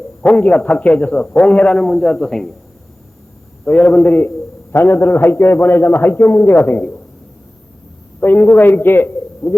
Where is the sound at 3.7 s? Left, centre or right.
Left.